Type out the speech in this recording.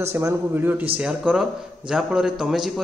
ସେମାନଙ୍କୁ ଭିଡ଼ିଓଟି ସେୟାର କର, ଯାହାଫଳରେ ତମେ ଯେପରି।